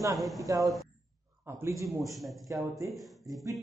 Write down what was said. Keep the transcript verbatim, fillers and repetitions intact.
आहे ती काय होते? आपली जी मोशन आहे ती काय होते? रिपीट.